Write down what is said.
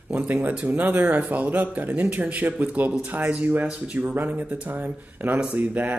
One thing led to another. I followed up, got an internship with Global Ties US, which you were running at the time. And honestly, that